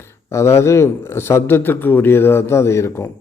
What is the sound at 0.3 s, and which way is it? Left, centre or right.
A man's voice, left.